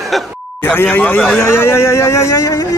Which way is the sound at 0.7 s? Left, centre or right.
Left.